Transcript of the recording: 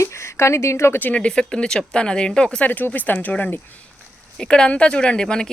కానీ దీంట్లో ఒక చిన్న డిఫెక్ట్ ఉంది, చెప్తాను అదేంటో ఒకసారి చూపిస్తాను చూడండి. ఇక్కడ అంతా చూడండి మనకి.